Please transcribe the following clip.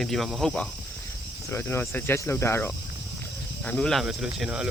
င်ပြေမှာမဟုတ်ပါဘူး။ဆိုတော့ကျွန်တော် suggest လုပ်တာတော့ဒါမျိုးလာမယ်ဆိုလို့ရှိရင်တော့အဲ့လို။